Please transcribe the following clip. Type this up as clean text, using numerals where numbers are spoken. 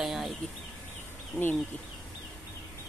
आएगी नीम की।